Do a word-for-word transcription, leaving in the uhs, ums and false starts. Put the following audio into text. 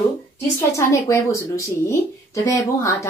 ဒီ structure နဲ့ကွဲဖို့ဆိုလို့ရှိရင် double bond ဟာ